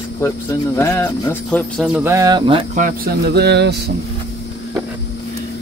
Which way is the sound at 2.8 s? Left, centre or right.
Right.